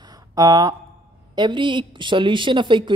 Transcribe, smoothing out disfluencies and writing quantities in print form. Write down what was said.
Every solution of a